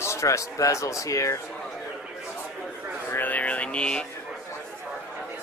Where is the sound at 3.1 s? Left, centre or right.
Left.